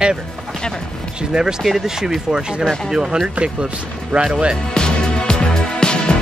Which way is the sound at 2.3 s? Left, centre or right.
Centre.